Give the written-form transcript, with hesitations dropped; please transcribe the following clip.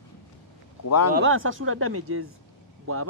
Kubanga Bw'aba nsasula damages, bw'aba.